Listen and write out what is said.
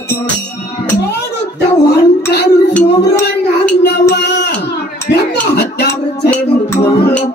ಓಡುತ್ತ ಹೊಂಟರು ಸೋಮರಂಗ ಅನ್ನವ ಬೆನ್ನ ಹತ್ತಾರು.